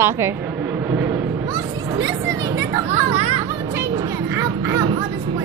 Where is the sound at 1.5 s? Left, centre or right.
Centre.